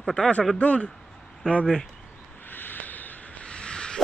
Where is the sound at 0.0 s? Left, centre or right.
Centre.